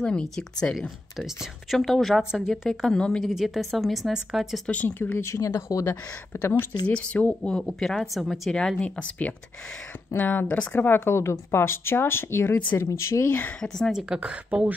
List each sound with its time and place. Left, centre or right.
0.0 s speech: centre
0.7 s a woman's voice: centre
2.9 s speech: centre
3.3 s a woman's voice: centre
4.8 s speech: left
5.2 s speech: left
5.9 s speech: left
6.9 s speech: centre
7.5 s speech: centre
7.9 s a woman's voice: centre
8.5 s speech: centre
10.1 s speech: left
13.6 s speech: centre
14.0 s speech: centre